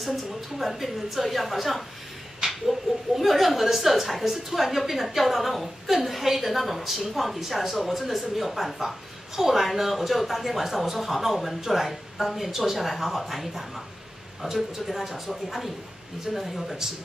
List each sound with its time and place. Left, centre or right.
0.0 s a woman's voice: centre
2.4 s a sound: right
3.2 s a woman's voice: centre
12.7 s a woman's voice: centre